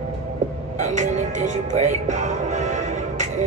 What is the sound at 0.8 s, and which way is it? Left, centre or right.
Music, right.